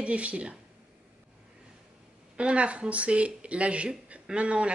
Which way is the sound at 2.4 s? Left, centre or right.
Right.